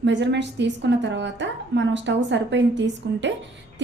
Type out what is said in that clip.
Measurements తీసుకున్న తర్వాత మనం స్టవ్ సరిపోయింది తీసుకుంటే.